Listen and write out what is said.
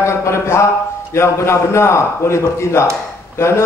Kepada pihak yang benar-benar boleh bertindak. Kerana